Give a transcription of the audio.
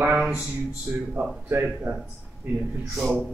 Allows you to update that control.